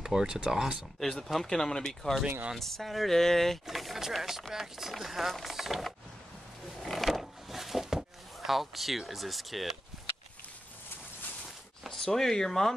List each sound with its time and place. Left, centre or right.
0.0 s speech: centre
1.1 s speech: centre
1.9 s speech: centre
3.6 s speech: centre
6.8 s a sound: centre
8.4 s speech: centre
12.0 s speech: centre